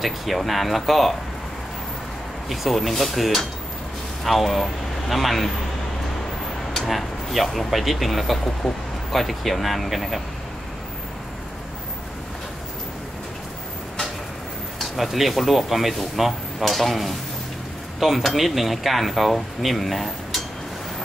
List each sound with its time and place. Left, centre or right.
0.0 s speech: centre
2.5 s speech: centre
6.9 s speech: centre
15.0 s speech: centre